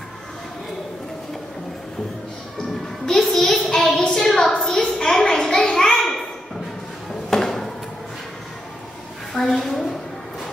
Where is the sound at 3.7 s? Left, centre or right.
Centre.